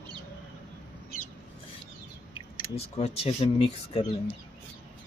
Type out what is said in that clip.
इसको अच्छे से मिक्स कर लेंगे।